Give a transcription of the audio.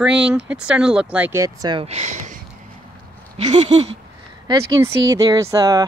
Spring, it's starting to look like it, so. As you can see, there's a